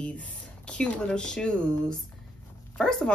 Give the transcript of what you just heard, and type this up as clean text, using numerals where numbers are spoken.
These cute little shoes. First of all,